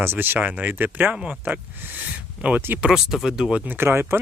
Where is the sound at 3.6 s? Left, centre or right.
Right.